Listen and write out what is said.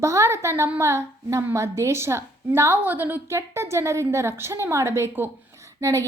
ಭಾರತ ನಮ್ಮ ನಮ್ಮ ದೇಶ. ನಾವು ಅದನ್ನು ಕೆಟ್ಟ ಜನರಿಂದ ರಕ್ಷಣೆ ಮಾಡಬೇಕು. ನನಗೆ.